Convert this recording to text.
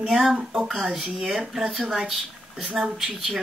Miałam okazję pracować z nauczycielem.